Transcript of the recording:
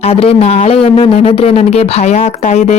ಆದ್ರೆ ನಾಳೆಯನ್ನು ನೆನೆದ್ರೆ ನನಗೆ ಭಯ ಆಗ್ತಾ ಇದೆ.